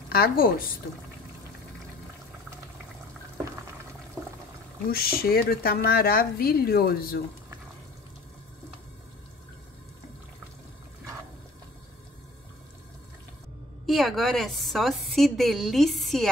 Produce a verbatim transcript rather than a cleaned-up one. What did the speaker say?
A gosto. O cheiro tá maravilhoso. E agora é só se deliciar.